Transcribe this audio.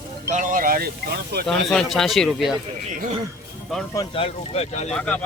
ત્રણ વાર હરીફ, 300. 386 રૂપિયા. 340 રૂપિયા, 40.